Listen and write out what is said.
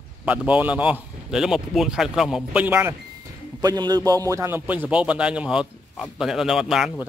បាត់ដំបងហ្នឹងទាំងអស់ដែលមក4ខេត្តក្រុងមកពេញបានពេញខ្ញុំឮបងមួយថានៅពេញសបោប៉ុន្តែខ្ញុំរត់អត់តំណអត់បាន។